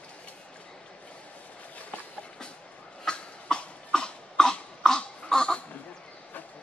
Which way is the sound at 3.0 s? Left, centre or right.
Left.